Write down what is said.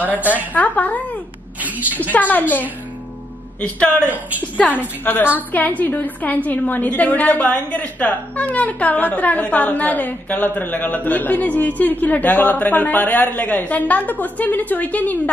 പറയട്ടെ. ആ പറ. ഇഷ്ടാണോ അല്ലേ? ഇഷ്ടാണ്. ഇഷ്ടാണ്. അതെ. ആ സ്കാൻ ചെയ്തു, സ്കാൻ ചെയ്യണം മോനെ. എനിക്ക് ഡ്യൂഡിനെ ഭയങ്കര ഇഷ്ടാ. അങ്ങനെ കള്ളത്തരാണ് പറഞ്ഞാലേ. കള്ളത്തരല്ല, കള്ളത്തരല്ല. നീ പിന്നെ ജീവിച്ചിരിക്കില്ല. ഞാൻ കള്ളത്തരങ്ങൾ പറയാറില്ല ഗൈസ്. രണ്ടാമത്തെ ക്വസ്റ്റ്യൻ പിന്നെ ചോദിക്കാൻ നീ.